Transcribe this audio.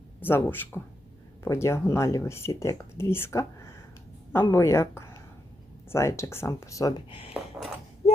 За вушко. По діагоналі висіти як підвіска, або як зайчик сам по собі.